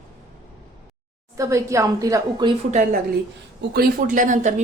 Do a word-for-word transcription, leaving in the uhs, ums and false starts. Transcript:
मस्तपैकी आमटीला उकळी फुटायला लागली. उकळी फुटल्यानंतर मी.